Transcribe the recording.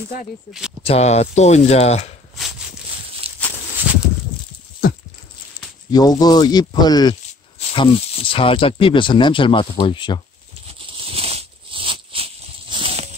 자, 또 이제 요거 잎을 한 살짝 비벼서 냄새를 맡아 보십시오.